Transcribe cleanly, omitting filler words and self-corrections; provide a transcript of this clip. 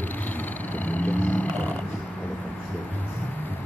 From the Jesse Elephant Circus.